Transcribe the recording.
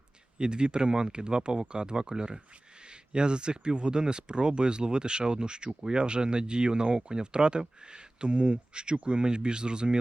І дві приманки, два павука, два кольори. Я за цих півгодини спробую зловити ще одну щуку. Я вже надію на окуня втратив, тому щукою менш більш зрозуміло.